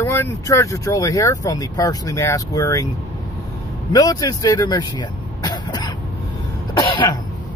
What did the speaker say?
Everyone, Treasure Trolli here from the partially mask wearing militant state of Michigan.